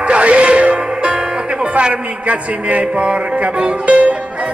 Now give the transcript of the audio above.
Io potevo farmi i cazzi miei, porca puttana.